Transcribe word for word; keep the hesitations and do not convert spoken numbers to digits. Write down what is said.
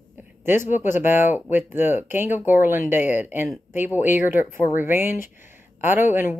This book was about with the King of Gorland dead and people eager to, for revenge, Otto and